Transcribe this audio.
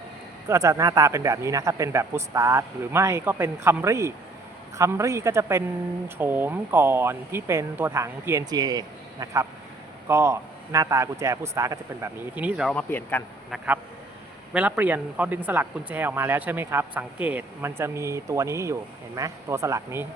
ก็จะหน้าตาเป็นแบบนี้นะ ถ้าเป็นแบบ Push Start หรือไม่ก็เป็น Camry Camry ก็จะเป็นโฉมก่อนที่เป็นตัวถัง TNGA นะครับ ก็หน้าตากุญแจ Push Start ก็จะเป็นแบบนี้ ทีนี้เดี๋ยวเรามาเปลี่ยนกันนะครับ เวลาเปลี่ยนพอดึงสลักกุญแจออกมาแล้วใช่ไหมครับ สังเกตมันจะมีตัวนี้อยู่เห็นไหมตัวสลักนี้